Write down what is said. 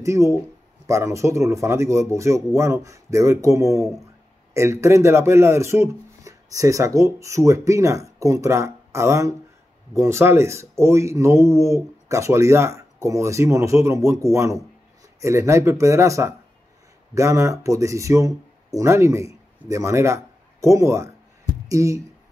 Para nosotros los fanáticos del boxeo cubano de ver cómo el tren de la Perla del Sur se sacó su espina contra Adán González. Hoy no hubo casualidad, como decimos nosotros en buen cubano. El sniper Pedraza gana por decisión unánime, de manera cómoda y